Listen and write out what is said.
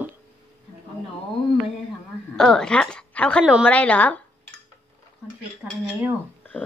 ทำขนมไม่ได้ทำอาหาร เออทำขนมอะไรเหรอครับ คอนเฟกคาราเมล